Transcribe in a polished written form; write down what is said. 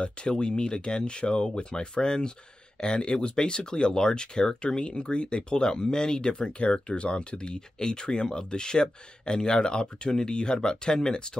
Till We Meet Again show with my friends, and it was basically a large character meet and greet. They pulled out many different characters onto the atrium of the ship, and you had an opportunity, you had about 10 minutes to